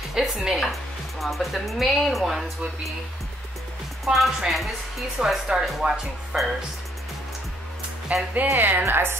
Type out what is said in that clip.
It's many, but the main ones would be Quang Tran. He's who I started watching first. And then I